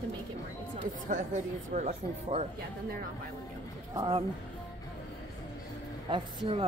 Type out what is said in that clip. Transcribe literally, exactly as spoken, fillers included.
To make it work. It's not. It's the hoodies we're looking for. Yeah, then they're not buy one get one. Um, extra